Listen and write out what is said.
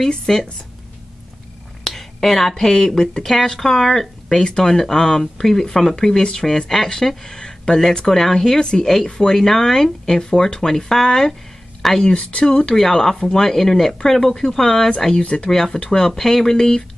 And I paid with the cash card based on from a previous transaction. But let's go down here, see $8.49 and $4.25. I used two $3 off of one internet printable coupons. I used a 3 off of 12 pain relief.